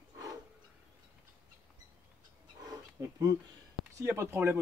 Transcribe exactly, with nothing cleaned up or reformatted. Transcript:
On peut, s'il n'y a pas de problème.